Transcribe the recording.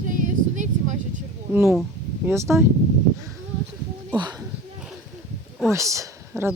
Вже є суниці майже червоні. Ну, я знаю. Я думала, що полуниці. Ось.